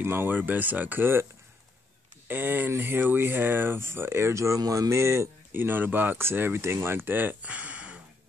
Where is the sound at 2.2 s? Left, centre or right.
Right.